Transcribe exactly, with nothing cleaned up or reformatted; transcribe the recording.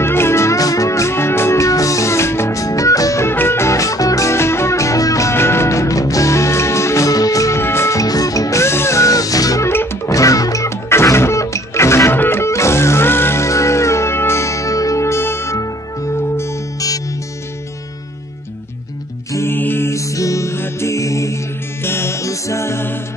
Kisruh hati tak usah.